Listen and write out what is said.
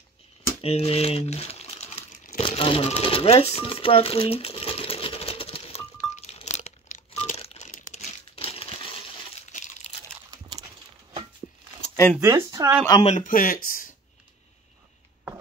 And then I'm going to put the rest of this broccoli. And this time I'm going to put